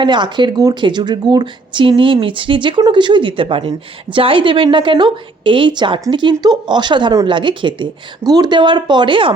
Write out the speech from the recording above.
এখানে আখের গুড়, খেজুরের গুড়, চিনি, মিছরি যে কোনো কিছুই দিতে পারেন। যাই দেবেন না কেন এই চাটনি কিন্তু অসাধারণ লাগে খেতে। গুড় দেওয়ার পরে।